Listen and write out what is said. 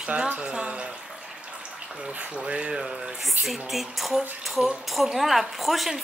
Pâte fourrée, effectivement. C'était trop, trop, trop bon. La prochaine